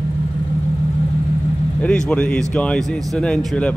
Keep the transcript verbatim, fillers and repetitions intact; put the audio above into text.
It is what it is, guys. It's an entry-level.